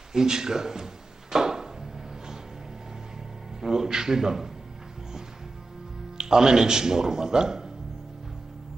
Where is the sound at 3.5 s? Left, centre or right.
Centre.